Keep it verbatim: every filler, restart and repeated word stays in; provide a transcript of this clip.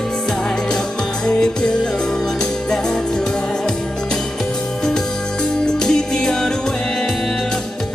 Side of my pillow, that's right. Completely unaware.